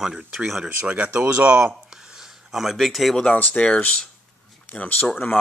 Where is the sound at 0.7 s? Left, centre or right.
Right.